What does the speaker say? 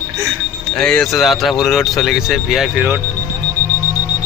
এই হচ্ছে যাত্রাপুর রোড চলে গেছে, ভিআইপি রোড।